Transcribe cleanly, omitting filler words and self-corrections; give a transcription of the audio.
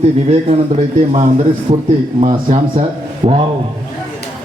వివేకానందుడైతే మా అందరి స్ఫూర్తి మా శ్యామ్ సార్. వావ్.